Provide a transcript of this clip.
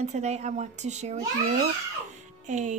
And today I want to share with you a